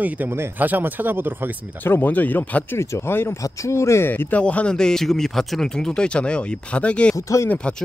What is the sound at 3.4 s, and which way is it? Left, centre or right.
Speech, left.